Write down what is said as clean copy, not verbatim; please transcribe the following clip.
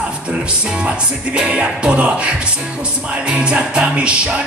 Завтра в 7:22 я буду в цеху смолить, а там еще.